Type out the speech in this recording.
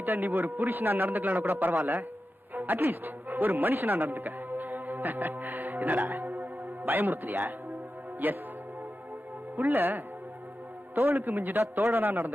நீ ஒரு புருஷனா நடந்துக்கலன்னா கூட பரவாயில்ல, அட்லீஸ்ட் ஒரு மனுஷனா நடந்துக்க. என்னடா பயமுறுத்துறியா? எஸ். உள்ள தோளுக்கு மிஞ்சிட்டா தோழனா நடந்து.